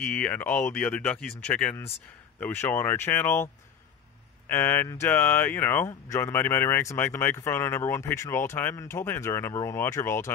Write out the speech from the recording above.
And all of the other duckies and chickens that we show on our channel. And, you know, join the Mighty Mighty Ranks and Mike the Microphone, our number one patron of all time, and Tolpanzer, our number one watcher of all time.